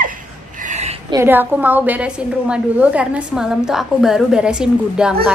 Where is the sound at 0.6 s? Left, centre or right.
Right.